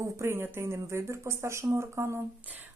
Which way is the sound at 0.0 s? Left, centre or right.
Right.